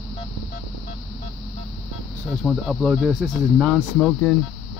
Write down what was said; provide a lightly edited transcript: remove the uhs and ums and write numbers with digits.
So I just wanted to upload this. This is non-smoked in.